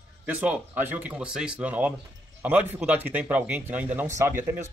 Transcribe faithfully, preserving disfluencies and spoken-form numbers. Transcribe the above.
Pessoal, Ageu aqui com vocês, do Eu na Obra. A maior dificuldade que tem para alguém que ainda não sabe, até mesmo